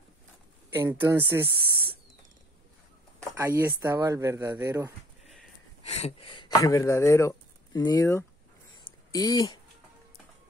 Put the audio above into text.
Entonces, ahí estaba el verdadero nido. Y